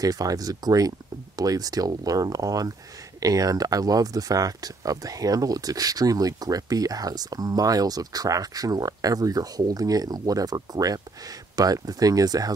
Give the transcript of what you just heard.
SK5 is a great blade steel to learn on, and I love the fact of the handle. It's extremely grippy. It has miles of traction wherever you're holding it in whatever grip, but the thing is, it has